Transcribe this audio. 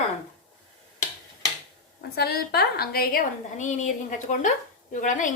ಒಂದು ಸ್ವಲ್ಪ ಅಂಗೈಗೆ ಒಂದು ಹನಿ ನೀರು ಹಿಂಗೆ ಹಚ್ಕೊಂಡು ಇವುಗಳನ್ನ.